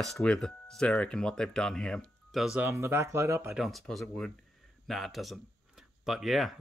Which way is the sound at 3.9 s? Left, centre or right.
Centre.